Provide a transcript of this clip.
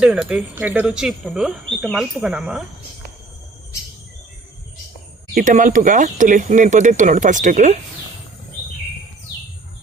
ಉಂಡತೆ, ಎಡ್ಡೆ ರುಚಿ ಇಪ್ಪುಂಡು. ಇತ್ತೆ ಮಲ್ಪುಗ ನಮ. ಇತ್ತೆ ಮಲ್ಪುಗ ತುಲಿ, ನೇನು ಪೊದೆತ್ತು ನೋಡು ಫಸ್ಟಿಗೆ.